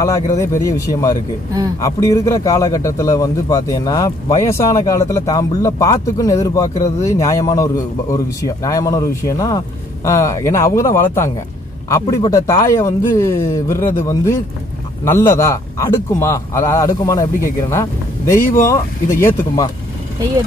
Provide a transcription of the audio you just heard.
ஆளாகிறதே பெரிய விஷயமா இருக்கு. அப்படி இருக்கிற காலகட்டத்துல வந்து பாத்தீங்கன்னா வயசான காலத்துல தான் புள்ள பாத்துக்குன்னு எதிர்பார்க்கறது நியாயமான ஒரு விஷயம். நியாயமான ஒரு விஷயம்னா, ஏன்னா அவங்க தான் வளர்த்தாங்க. அப்படிப்பட்ட தாயை வந்து விடுறது வந்து நல்லதா, அடுக்குமா? அதாவது அடுக்குமான்னு எப்படி கேட்கிறேன்னா, தெய்வம் இதை ஏத்துக்குமா? ஐயோ.